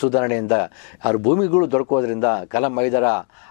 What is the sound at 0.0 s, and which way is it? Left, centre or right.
Speech, centre.